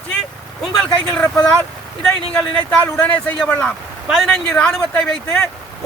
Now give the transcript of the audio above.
உங்கள் கையில் இருப்பதால் இதை நீங்கள் நினைத்தால் உடனே செய்ய வரலாம். 15 இராணுவத்தை வைத்து.